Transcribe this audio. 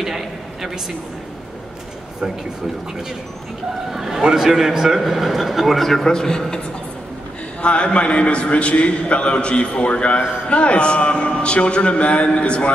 Day, every single day. Thank you for your question. Thank you. What is your name, sir? What is your question? Hi, my name is Richie, fellow G4 guy. Nice. Children of Men is one